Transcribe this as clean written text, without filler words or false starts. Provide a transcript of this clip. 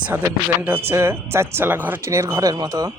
ছাদের ডিজাইনটা হচ্ছে চারচালা ঘর, টিনের ঘরের মতো।